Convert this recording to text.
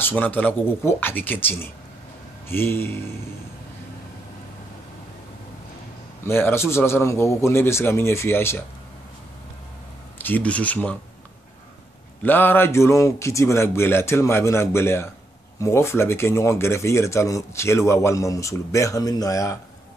Subahana taala ko a bɛ kɛ ten de. Hee, mais Rasul sallallahu alaihi wasallam ko ne bɛ se ka min ɲɛf'i ye, Ayisa, k'i dusu suma, lahara jɔlɔn kiti bɛna gbɛlɛya tellement a bɛna gbɛlɛya, mɔgɔ fila bɛ kɛ ɲɔgɔn gɛrɛfɛ, i yɛrɛ t'a lɔn cɛ le wa walima muso, bɛɛ hami nɔ y'a.